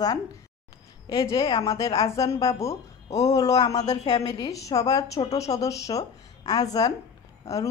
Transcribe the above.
এই যে আমাদের আজান বাবু, ও হলো আমাদের ফ্যামিলির সবার ছোট সদস্য আজান।